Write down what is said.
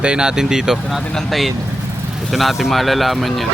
Hintayin natin dito. Ito natin antayin. Ito natin malalaman yan.